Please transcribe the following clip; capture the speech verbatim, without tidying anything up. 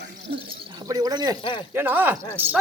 அப்படி உடனே ஏன்னா.